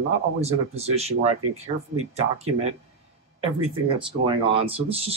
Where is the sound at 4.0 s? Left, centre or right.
Centre.